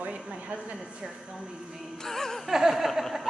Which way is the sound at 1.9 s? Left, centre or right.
Centre.